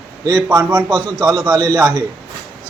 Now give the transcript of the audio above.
हे पांडवांपासून चालत आलेले आहे.